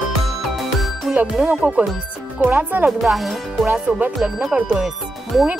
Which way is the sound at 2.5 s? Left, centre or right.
Right.